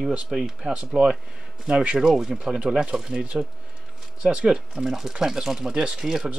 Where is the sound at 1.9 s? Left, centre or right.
Centre.